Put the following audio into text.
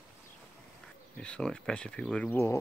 It's so much better if people would walk.